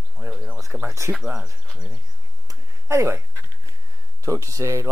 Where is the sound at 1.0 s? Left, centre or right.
Right.